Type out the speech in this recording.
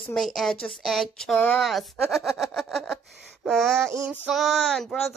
May etchos-etchos. Mga insan, brother.